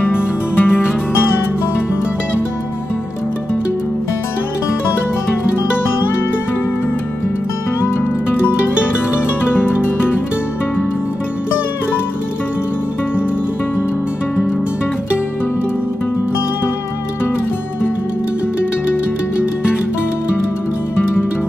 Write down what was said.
(no speech)